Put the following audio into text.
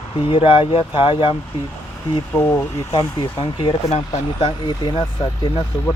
dhīrā yathāyampadīpo, idampi saṅghe ratanaṃ paṇītaṃ, etena saccena suvatthi